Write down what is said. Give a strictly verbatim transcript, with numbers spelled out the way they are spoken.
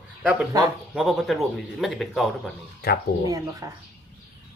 ถ้าเป็นหัวหัวพระพุทธรูปนี่มันจะเป็นเก้าหรือเปล่านี่ ครับปู แม่นบ่ค่ะ